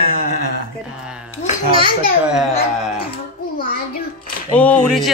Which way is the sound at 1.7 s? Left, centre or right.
Left.